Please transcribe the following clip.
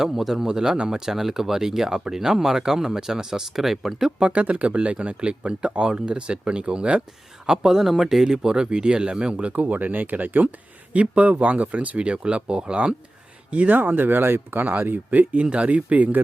முதன் முதலாக நம்ம சேனலுக்கு வரீங்க அப்படின்னா மறக்காமல் நம்ம சேனலை சப்ஸ்கிரைப் பண்ணிட்டு பக்கத்தில் இருக்க பெல் ஐக்கனை கிளிக் பண்ணிட்டு ஆளுங்கிற செட் பண்ணிக்கோங்க. அப்போ தான் நம்ம டெய்லி போடுற வீடியோ எல்லாமே உங்களுக்கு உடனே கிடைக்கும். இப்போ வாங்க ஃப்ரெண்ட்ஸ், வீடியோக்குள்ளே போகலாம். இதுதான் அந்த வேலைவாய்ப்புக்கான அறிவிப்பு. இந்த அறிவிப்பு எங்கே